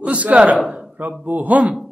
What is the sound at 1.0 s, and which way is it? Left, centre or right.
Speech, right.